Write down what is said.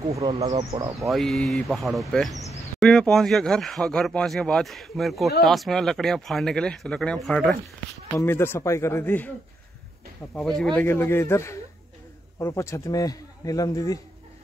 कोहरा लगा पड़ा भाई पहाड़ों पे। अभी मैं पहुंच गया घर, और घर पहुंचने के बाद मेरे को टास्क मिला लकड़ियां फाड़ने के लिए, तो लकड़ियां फाड़ रहे। मम्मी इधर सफाई कर रही थी और पापा जी भी लगे लगे इधर, और ऊपर छत में नीलम दीदी।